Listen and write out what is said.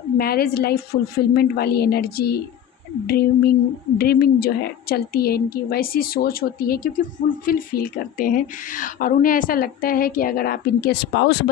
Marriage life fulfilment वाली energy, dreaming जो है चलती है इनकी, वैसी सोच होती है, क्योंकि फुलफिल फील करते हैं और उन्हें ऐसा लगता है कि अगर आप इनके स्पाउस।